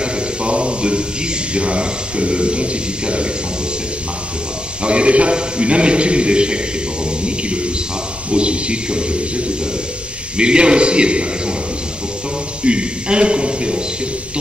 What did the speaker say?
Cette forme de disgrâce que le pontificat d'Alexandre VII marquera. Alors il y a déjà une amertume d'échec chez Borromini qui le poussera au suicide, comme je disais tout à l'heure. Mais il y a aussi, et c'est la raison la plus importante, une incompréhension